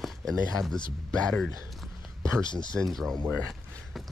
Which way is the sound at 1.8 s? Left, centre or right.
Centre.